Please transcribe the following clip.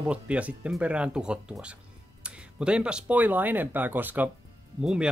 Robottia sitten perään tuhottua se. Mutta enpä spoilaa enempää, koska mun mielestä.